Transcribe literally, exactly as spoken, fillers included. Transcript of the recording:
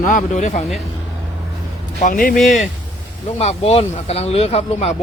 นะไปดูได้ฝั่งนี้ ฝั่งนี้มี ลูกหมากบนอ่ะกำลังรื้อครับลูกหมากบน.